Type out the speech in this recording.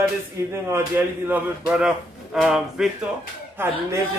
This evening, our dearly beloved brother Victor had lived.